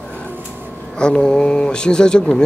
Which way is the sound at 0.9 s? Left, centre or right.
Centre.